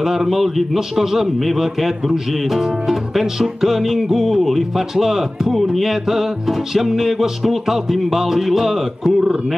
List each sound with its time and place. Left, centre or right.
0.0 s a man's voice: centre